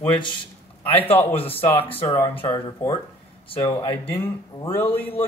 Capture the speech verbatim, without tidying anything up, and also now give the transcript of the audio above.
Which I thought was a stock Sur-Ron charger port. So I didn't really look.